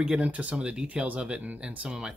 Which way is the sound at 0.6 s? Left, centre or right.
Right.